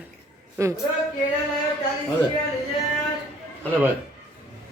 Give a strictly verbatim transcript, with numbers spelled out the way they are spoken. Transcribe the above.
હમ. હાલે. હાલે ભાઈ.